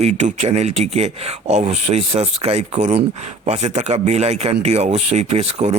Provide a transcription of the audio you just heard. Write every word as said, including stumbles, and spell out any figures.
YouTube চ্যানেলটিকে অবশ্যই subscribe করুন, পাশে থাকা বেল আইকনটি অবশ্যই প্রেস করুন।